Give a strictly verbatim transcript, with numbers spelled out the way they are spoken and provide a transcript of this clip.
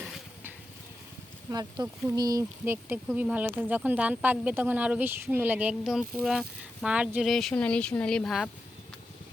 আমার তো খুবই দেখতে খুবই ভালো লাগে। যখন ধান পাকবে তখন আরও বেশি সুন্দর লাগে, একদম পুরো মাঠ জুড়ে সোনালি সোনালি ভাব।